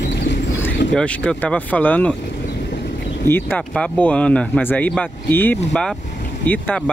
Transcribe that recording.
Eu acho que eu tava falando Itabapoana, mas é Itabapoana.